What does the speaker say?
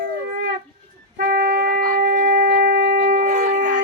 (no speech)